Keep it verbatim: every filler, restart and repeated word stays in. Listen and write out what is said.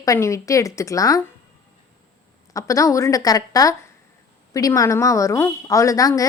பண்ணி விட்டு எடுத்துக்கலாம். அப்போ தான் உருண்டை கரெக்டாக பிடிமானமாக வரும். அவ்வளோதாங்க.